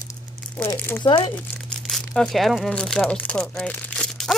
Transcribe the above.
Wait, was that? Okay, I don't remember if that was the quote, right?